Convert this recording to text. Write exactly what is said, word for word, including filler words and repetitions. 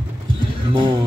もう。